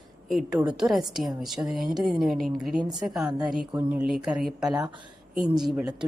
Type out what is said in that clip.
ഇട്ട് കൊടുത്തു, റെസ്റ്റ് ചെയ്യാൻ വെച്ചു. അത് കഴിഞ്ഞിട്ട് ഇതിന് വേണ്ട ഇൻഗ്രീഡിയൻസ് കാന്താരി, കുഞ്ഞുള്ളി, കറിവേപ്പില, ഇഞ്ചി, വെളുത്തുള്ളി.